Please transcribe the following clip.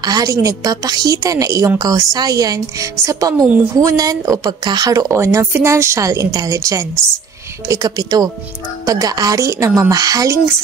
Maaaring nagpapakita na iyong kahusayan sa pamumuhunan o pagkakaroon ng financial intelligence. Ikapito, pag-aari ng mamahaling